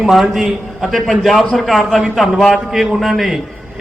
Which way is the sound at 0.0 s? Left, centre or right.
Centre.